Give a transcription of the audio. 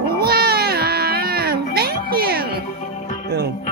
Wow, thank you.